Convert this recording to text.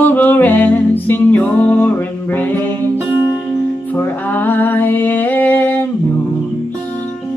Will rest in your embrace, for I am yours.